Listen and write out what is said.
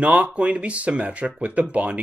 Not going to be symmetric with the bonding.